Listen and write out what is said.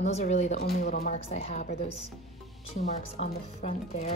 And those are really the only little marks I have, are those two marks on the front there.